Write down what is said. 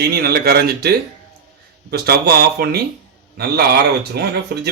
சீனி நல்லா கரைஞ்சிட்டு இப்போ ஸ்டவ்வை ஆஃப் பண்ணி நல்லா ஆற வச்சுருவோம். இல்லை ஃப்ரிட்ஜில்.